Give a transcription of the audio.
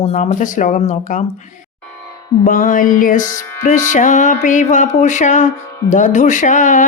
മൂന്നാമത്തെ ശ്ലോകം നോക്കാം. ബാല്യസ്പൃശാപി വപുഷ ദധുഷാ.